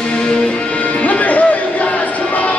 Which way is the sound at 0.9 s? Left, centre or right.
Left.